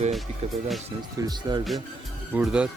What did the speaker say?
Ve dikkat ederseniz turistler de burada.